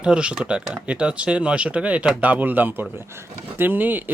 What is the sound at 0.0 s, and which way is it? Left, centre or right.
Speech, centre.